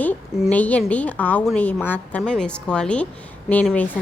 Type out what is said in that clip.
నెయ్యి అండి, ఆవు నెయ్యి మాత్రమే వేసుకోవాలి. నేను వేసిన.